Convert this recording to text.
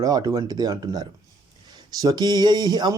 అటువంటిదే అంటున్నారు. స్వకీయై.